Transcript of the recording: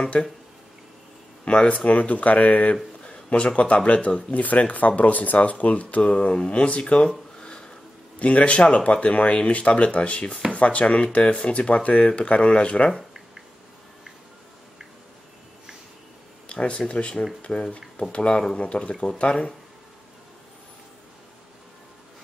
Mai ales că în momentul în care mă joc o tabletă, indiferent că fac browsing sau ascult muzică, din greșeală poate mai mișc tableta și face anumite funcții poate pe care nu le-aș vrea. Hai să intrăm și noi pe popularul motor de căutare.